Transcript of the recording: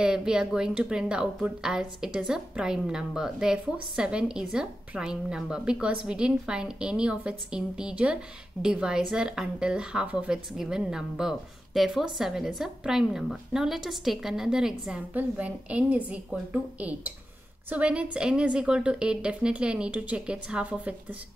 We are going to print the output as it is a prime number. Therefore 7 is a prime number because we didn't find any of its integer divisor until half of its given number. Therefore 7 is a prime number. Now let us take another example when n is equal to 8. So when it's n is equal to 8, definitely I need to check its half of its